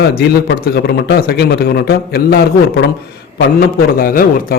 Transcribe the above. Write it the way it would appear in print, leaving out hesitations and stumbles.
Jailer படத்துக்கு அப்புறமேட்டா second படத்துக்கு அப்புறமேட்டா எல்லாருக்கும் ஒரு படம் பண்ண போகிறதாக ஒரு.